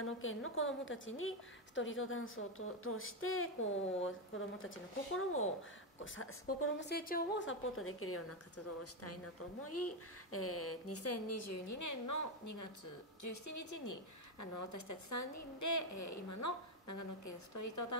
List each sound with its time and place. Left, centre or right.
0.0 s a woman's voice: left